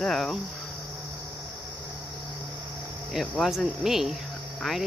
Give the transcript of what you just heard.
So, it wasn't me. I